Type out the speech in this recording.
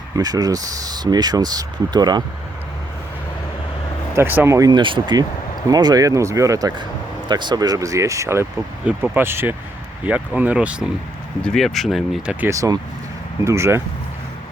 Myślę, że z miesiąc, półtora. Tak samo inne sztuki. Może jedną zbiorę tak sobie, żeby zjeść, ale popatrzcie, jak one rosną. Dwie przynajmniej, takie są duże.